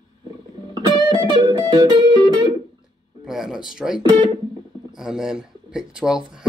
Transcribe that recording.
Play that note straight, and then pick the 12th.